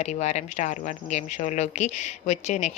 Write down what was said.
పరివారం star one game షోలోకి వచ్చే next.